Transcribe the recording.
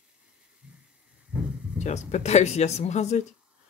Сейчас пытаюсь я смазать.